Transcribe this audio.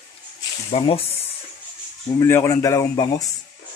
Bangos. Bumili ako ng dalawang bangos.